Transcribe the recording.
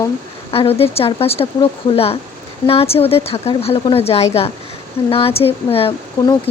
আর ওদের চারপাশটা পুরো খোলা, না আছে ওদের থাকার ভালো কোনো জায়গা, না আছে কোনো।